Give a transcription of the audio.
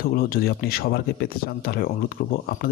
যদি আপনি সবার আগে পেতে চান তাহলে অনুরোধ করব আপনাদের।